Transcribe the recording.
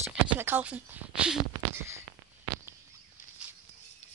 Ich kann es mir kaufen.